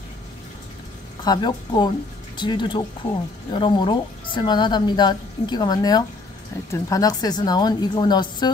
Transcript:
가볍고 질도 좋고 여러모로 쓸만하답니다. 인기가 많네요. 하여튼 바낙스에서 나온 이그너스